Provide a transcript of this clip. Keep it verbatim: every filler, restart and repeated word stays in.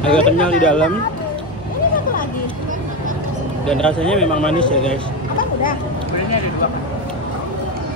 Agak kenyal di dalam. Ini satu lagi. Dan rasanya memang manis ya guys. Apa udah? Ini ada dua kan?